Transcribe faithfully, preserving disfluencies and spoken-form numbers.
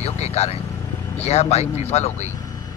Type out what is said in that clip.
के कारण यह बाइक विफल हो गई।